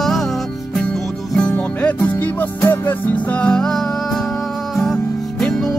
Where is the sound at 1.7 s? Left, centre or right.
Left.